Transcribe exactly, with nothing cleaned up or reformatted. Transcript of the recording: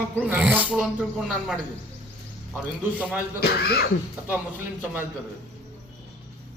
ಮಕ್ಕಳು ನನ್ನ ಮಕ್ಕಳು ಅಂತ ತಿಳ್ಕೊಂಡು ನಾನು ಮಾಡಿದ್ದೀನಿ. ಅವ್ರು ಹಿಂದೂ ಸಮಾಜದವರು ಇರಲಿ ಅಥವಾ ಮುಸ್ಲಿಂ ಸಮಾಜದವರು ಇರಲಿ.